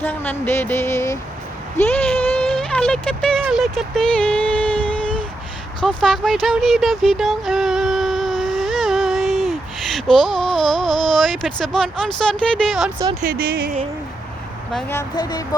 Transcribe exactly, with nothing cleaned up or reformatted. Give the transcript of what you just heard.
ทั้งนั้นเดเด เย้ อะไรกะเตอะไรกะเต ขอฝากไว้เท่านี้เด้อพี่น้องเอ๋ย โอ้ยเพชรสมอนออนซอนเทเดออนซอนเทเด มางามเทเด.